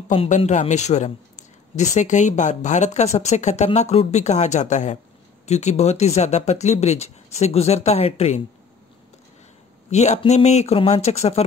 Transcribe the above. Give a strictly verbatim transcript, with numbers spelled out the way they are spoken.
पंबन रामेश्वरम, जिसे कई बार भारत का सबसे खतरनाक रूट भी कहा जाता है, क्योंकि बहुत ही ज़्यादा पतली ब्रिज से गुजरता है ट्रेन। ये अपने में एक रोमांचक सफ़र।